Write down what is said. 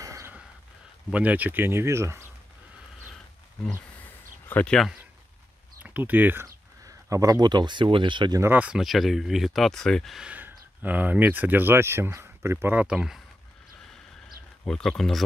Болячек я не вижу. Ну, хотя тут я их обработал всего лишь один раз в начале вегетации медьсодержащим препаратом. Ой, как он называется?